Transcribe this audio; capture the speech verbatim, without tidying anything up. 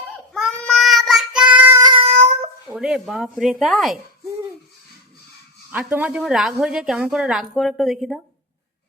মাম্মা বাঁচাও। ওরে বাপ রে, তাই? আর তোমার যখন রাগ হয়ে যায় কেমন করে রাগ করে একটু দেখি দাও।